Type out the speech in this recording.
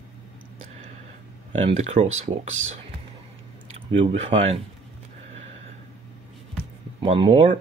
And the crosswalks will be fine. One more.